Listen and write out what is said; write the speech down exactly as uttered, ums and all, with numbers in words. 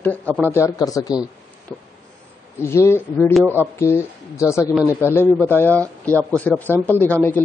अपना तैयार कर सकें। तो ये वीडियो आपके, जैसा कि मैंने पहले भी बताया कि आपको सिर्फ सैंपल दिखाने के लिए।